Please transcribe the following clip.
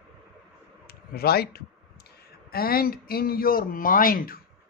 Right? And in your mind,